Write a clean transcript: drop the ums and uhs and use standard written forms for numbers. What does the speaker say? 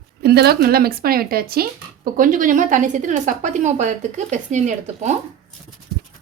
இந்த அளவுக்கு நல்லா மிக்ஸ் பண்ணி விட்டாச்சு. இப்போ கொஞ்சம் கொஞ்சமாக தண்ணி சேர்த்து நல்லா சப்பாத்தி மாவு பதத்துக்கு பிசைஞ்சு வந்து எடுத்துப்போம்.